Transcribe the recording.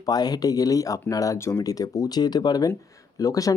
পায়ে হেঁটে গেলেই আপনারা জমিটিতে পৌঁছে যেতে পারবেন। লোকেশন।